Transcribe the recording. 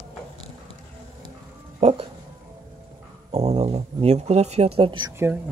Bak. Aman Allah. Niye bu kadar fiyatlar düşük ya?